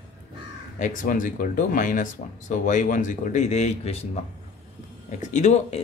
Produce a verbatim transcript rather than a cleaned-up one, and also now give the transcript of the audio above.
X one equal to minus one. So y one equal to இதே equation தான். X இதுவும்.